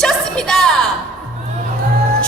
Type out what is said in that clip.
셨습니다.